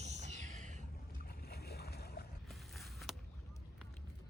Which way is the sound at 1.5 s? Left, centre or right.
Left.